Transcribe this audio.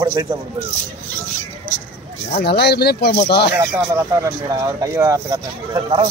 நான் நல்லா இருந்தே போட மாட்டோம். ரத்தம் வரல, ரத்தம் வரல. அவர் கையை வார்த்தை கத்தம்.